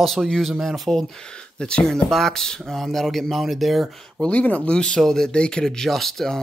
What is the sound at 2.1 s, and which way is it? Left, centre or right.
Speech, centre.